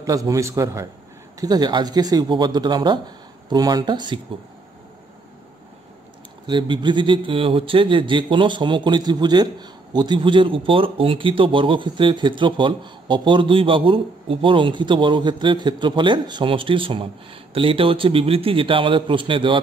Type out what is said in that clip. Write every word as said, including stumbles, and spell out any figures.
Plus ভূমি square হয়। ঠিক আছে, আজকে সেই উপপাদ্যটার আমরা প্রমাণটা শিখব। তাহলে বিবৃতিটি হচ্ছে যে যে কোনো সমকোণী ত্রিভুজের অতিভুজের উপর অঙ্কিত বর্গক্ষেত্রের ক্ষেত্রফল অপর দুই বাহুর উপর অঙ্কিত বর্গক্ষেত্রের ক্ষেত্রফলের সমষ্টির সমান। তাহলে এটা হচ্ছে বিবৃতি যেটা আমাদের প্রশ্নে দেওয়া।